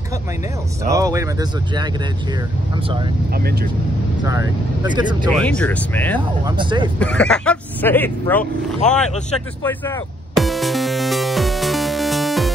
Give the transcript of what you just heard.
Cut my nails. Oh, wait a minute. There's a jagged edge here. I'm sorry. I'm injured. Sorry. Let's get some toys. Dangerous, man. No, I'm safe, bro. I'm safe, bro. All right, let's check this place out.